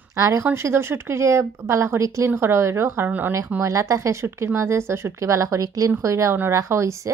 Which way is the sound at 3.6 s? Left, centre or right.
Right.